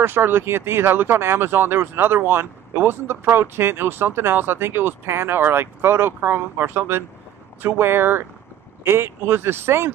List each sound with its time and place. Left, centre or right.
0.0 s speech: right